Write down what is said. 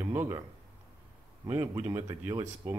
Много. Мы будем это делать с помощью.